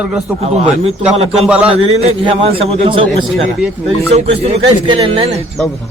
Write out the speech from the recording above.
ग्रस्त कुटुंब आहे. त्या आम्ही तुम्हाला कुटुंबाला कल्पना दिली नाही की ह्या माणसाबद्दल चौकशी करा, तरी चौकशी तुम्ही काहीच केलेली नाही ना.